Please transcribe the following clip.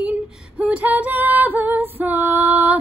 Who'd had ever thought?